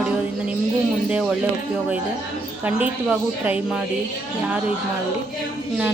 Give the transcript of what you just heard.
ಹೊಡೆಯೋದ್ರಿಂದ ನಿಮಗೂ ಮುಂದೆ ಒಳ್ಳೆಯ ಉಪಯೋಗ ಇದೆ. ಖಂಡಿತವಾಗೂ ಟ್ರೈ ಮಾಡಿ, ಯಾರು ಇದು ಮಾಡಬೇಡಿ. ನಾನು.